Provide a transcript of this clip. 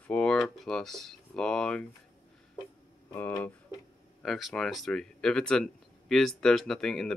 4 plus log of x minus 3. If it's a, because there's nothing in the